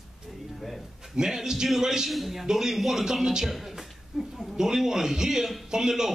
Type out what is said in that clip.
Amen. Now this generation don't even want to come to church. Don't even want to hear from the Lord.